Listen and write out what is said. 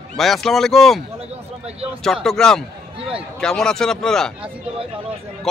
ভাই আসসালামু আলাইকুম। ওয়ালাইকুম আসসালাম ভাই, কি অবস্থা? চট্টগ্রাম। জি ভাই। কেমন আছেন আপনারা? আছি তো ভাই, ভালো আছি।